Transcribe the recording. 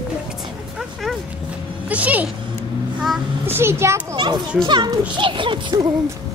Տշի։ Հա։ Տշի, Ջակո։ Չի գցում։